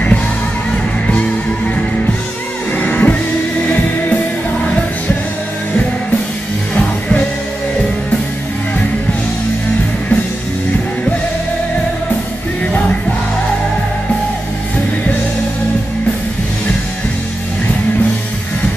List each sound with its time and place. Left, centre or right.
2.8 s music: left
6.7 s music: left